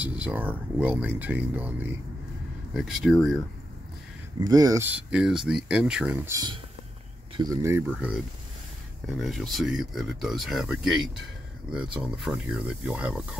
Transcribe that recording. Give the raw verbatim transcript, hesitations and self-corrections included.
Are well maintained on the exterior. This is the entrance to the neighborhood, and as you'll see that it does have a gate that's on the front here that you'll have a car.